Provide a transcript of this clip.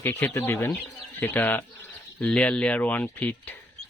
খেতে দিবেন, সেটা layer layer 1 fit.